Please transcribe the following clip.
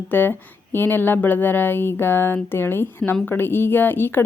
ಮತ್ತು ಏನೆಲ್ಲ ಬೆಳೆದಾರ ಈಗ ಅಂತೇಳಿ. ನಮ್ಮ ಕಡೆ ಈಗ ಈ ಕಡೆ.